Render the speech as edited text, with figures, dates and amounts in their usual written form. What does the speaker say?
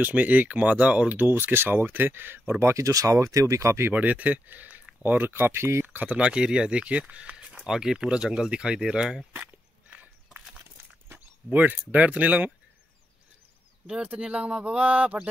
उसमें एक मादा और दो उसके शावक थे और बाकी जो शावक थे वो भी काफ़ी बड़े थे और काफ़ी खतरनाक एरिया है। देखिए आगे पूरा जंगल दिखाई दे रहा है। बोर्ड डर तो नहीं लगा? डर तो नहीं लगा बाबा।